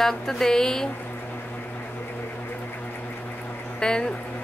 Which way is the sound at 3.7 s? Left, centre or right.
Centre.